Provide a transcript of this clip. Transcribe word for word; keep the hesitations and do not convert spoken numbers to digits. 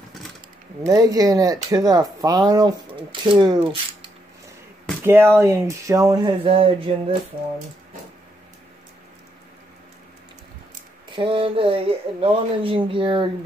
Making it to the final two. Galleon showing his edge in this one. Can a non-engine gear